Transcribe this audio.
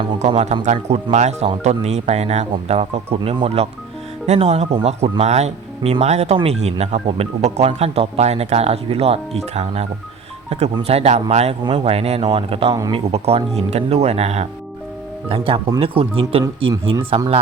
ผมก็มาทำการขุดไม้2ต้นนี้ไปนะผมแต่ว่าก็ขุดไม่หมดหรอก แน่นอนครับผมว่าขุดไม้มีไม้ก็ต้องมีหินนะครับผมเป็นอุปกรณ์ขั้นต่อไปในการเอาชีวิตรอดอีกครั้งนะครับผมถ้าเกิดผมใช้ดาบไม้คงไม่ไหวแน่นอน ก็ต้องมีอุปกรณ์หินกันด้วยนะฮะ หลังจากผมได้ขุดหินจนอิ่มหินสำราญ